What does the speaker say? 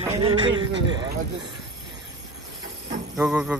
Go, go, go.